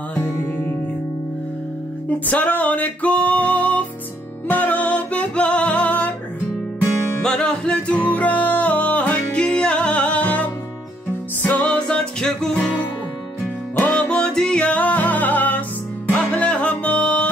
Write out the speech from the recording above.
ترانه گفت مرا ببر، من اهل دور آهنگیم، سازت که گو آبادی است اهل.